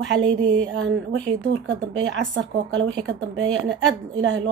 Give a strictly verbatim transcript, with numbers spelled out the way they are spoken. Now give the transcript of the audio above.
Waxaa layidhi aan wixii duhur ka dambeeya, casarka oo kale wixii ka dambeeya, in aad Ilaahay loo.